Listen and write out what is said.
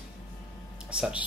Such as